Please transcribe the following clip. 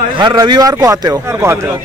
हर रविवार को आते हो?